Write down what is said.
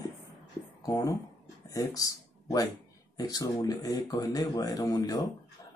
କ'ଣ? X Y, ଏକ୍ସର ମୂଲ୍ୟ 1 ହେଲେ ୱାଇର ମୂଲ୍ୟ।